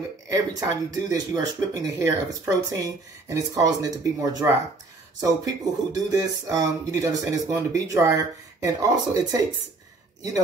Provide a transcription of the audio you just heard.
Every time you do this, you are stripping the hair of its protein and it's causing it to be more dry. So people who do this, you need to understand it's going to be drier. And also it takes,